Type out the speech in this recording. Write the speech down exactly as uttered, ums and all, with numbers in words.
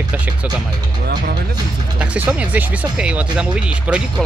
Tašek, co tam mají. No já právě nevím, co to Tak si to mě, jsi vysoký, ty tam uvidíš, projdi kolem.